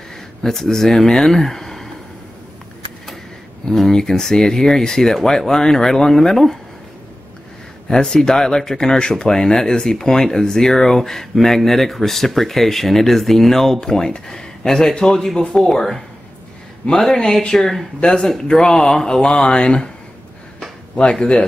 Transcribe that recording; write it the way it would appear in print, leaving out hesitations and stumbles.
Let's zoom in. And you can see it here. You see that white line right along the middle? That's the dielectric inertial plane. That is the point of zero magnetic reciprocation. It is the null point. As I told you before, Mother Nature doesn't draw a line like this.